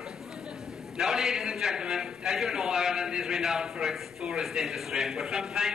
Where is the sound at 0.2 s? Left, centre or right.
Centre.